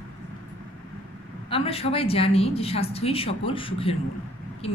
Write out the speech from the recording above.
আমরা সবাই জানি যে স্বাস্থ্যই সকল সুখের মূল।